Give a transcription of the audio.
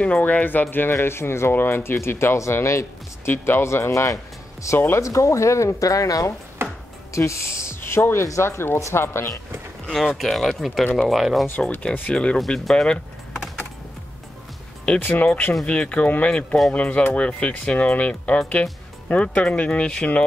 You know guys, that generation is all the way until 2008, 2009. So let's go ahead and try now to show you exactly what's happening. Okay, let me turn the light on so we can see a little bit better. It's an auction vehicle, many problems that we're fixing on it. Okay, we'll turn the ignition on.